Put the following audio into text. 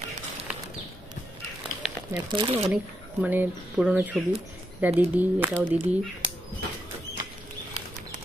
দেখো এগুলো অনেক মানে পুরোনো ছবি। এটা দিদি, এটাও দিদি।